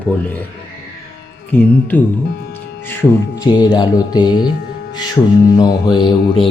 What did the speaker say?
বলে, কিন্তু সূর্যের আলোতে শূন্য হয়ে উড়ে।